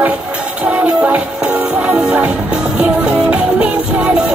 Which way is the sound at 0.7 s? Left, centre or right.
Centre.